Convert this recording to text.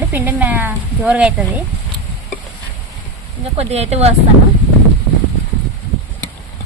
పిండి జోరుగా అవుతుంది. ఇంకా కొద్దిగా అయితే పోస్తాను.